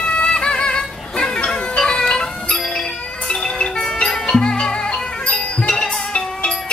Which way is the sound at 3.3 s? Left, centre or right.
Centre.